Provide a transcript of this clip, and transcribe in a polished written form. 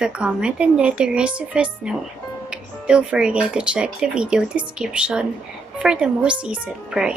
A comment and let the rest of us know. Don't forget to check the video description for the most recent price.